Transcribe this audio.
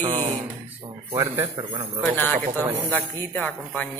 Son fuertes, pero bueno, luego poco a Pues nada, que todo el poco mundo aquí te va a acompañar.